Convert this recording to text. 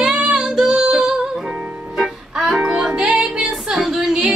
Acordei pensando nisso.